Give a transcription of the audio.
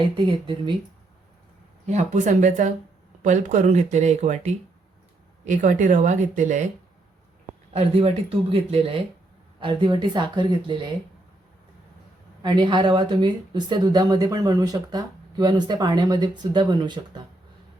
साहित्य घेतले मी. हे हापूस आंब्याचा पल्प करून घेतलेला आहे एक वाटी, एक वाटी रवा घेतलेला आहे, अर्धी वाटी तूप घेतलेलं आहे, अर्धी वाटी साखर घेतलेली आहे. आणि हा रवा तुम्ही नुसत्या दुधामध्ये पण बनवू शकता किंवा नुसत्या पाण्यामध्ये सुद्धा बनवू शकता.